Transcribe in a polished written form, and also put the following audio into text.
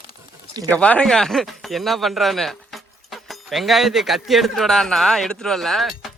இங்க பாருங்க என்ன பண்றான்னு. வெங்காயத்தை கத்தி எடுத்துட்டு வாடான்னா எடுத்துட்டு வரல.